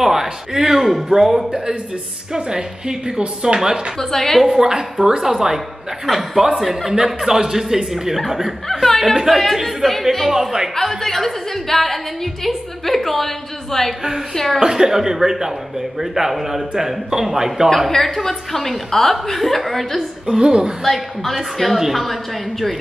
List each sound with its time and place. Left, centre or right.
0.0 s a man's voice: centre
1.1 s a man's voice: centre
4.0 s a woman's voice: centre
4.5 s a woman's voice: right
8.8 s a woman's voice: centre
10.3 s a man's voice: centre
10.8 s a woman's voice: centre
14.6 s a man's voice: right
17.9 s a woman's voice: centre
20.2 s a woman's voice: right
20.8 s a woman's voice: centre